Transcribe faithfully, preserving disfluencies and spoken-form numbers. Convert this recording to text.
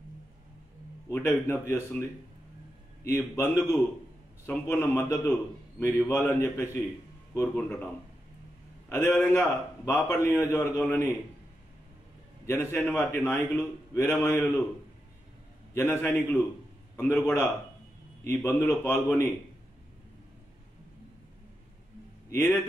ఒకటే విజ్ఞప్తి చేస్తుంది, ఈ బంద్కు సంపూర్ణ మద్దతు మీరు ఇవ్వాలని చెప్పేసి కోరుకుంటున్నాము. అదేవిధంగా బాపట్ల నియోజకవర్గంలోని జనసేన పార్టీ నాయకులు, వీర మహిళలు, జన సైనికులు అందరూ కూడా ఈ బంద్లో పాల్గొని ఏదైతే